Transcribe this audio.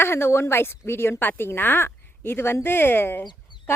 அந்த own voice வீடியோன்னு பார்த்தீங்கன்னா, இது வந்து.